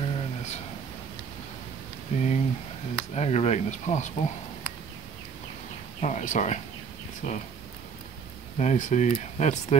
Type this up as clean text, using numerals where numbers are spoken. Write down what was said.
And it's being as aggravating as possible. Alright, sorry. So now you see that's there.